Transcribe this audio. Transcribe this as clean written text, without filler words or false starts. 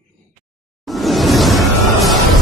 (no speech)